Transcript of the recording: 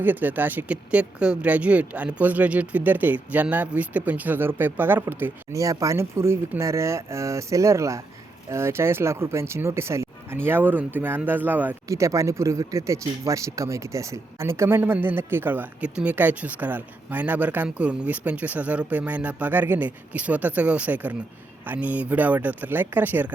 बघितलं तर असे कित्येक ग्रॅज्युएट आणि पोस्ट ग्रॅज्युएट विद्यार्थी आहेत ज्यांना 20 ते 25 हजार रुपये पगार पडतोय आणि या पाणीपुरी विकणाऱ्या सेलरला 40 लाख रुपयांची नोटीस आली. आणि यावरून तुम्ही अंदाज लावा की त्या पाणीपुरी विक्रेत्याची वार्षिक कमाई किती असेल. आणि कमेंटमध्ये नक्की कळवा की तुम्ही काय चूज कराल, महिनाभर काम करून 20-25 हजार रुपये महिना पगार घेणे की स्वतःचा व्यवसाय करणं. आणि व्हिडिओ आवडला तर लाईक करा, शेअर करा.